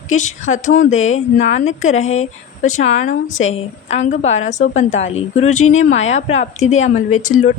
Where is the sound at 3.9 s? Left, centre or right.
Left.